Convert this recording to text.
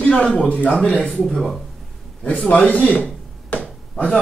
10이라는 거 어떻게 양변에 x 곱해봐. x, y지? 맞아.